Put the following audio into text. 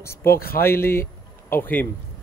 Spoke highly of him.